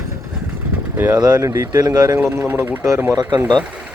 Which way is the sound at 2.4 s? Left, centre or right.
Right.